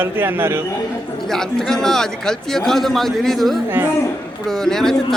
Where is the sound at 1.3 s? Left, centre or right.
Centre.